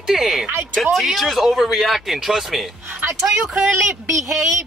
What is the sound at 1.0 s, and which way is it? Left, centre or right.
Speech, centre.